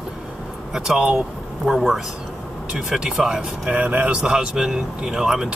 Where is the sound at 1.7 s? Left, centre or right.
Centre.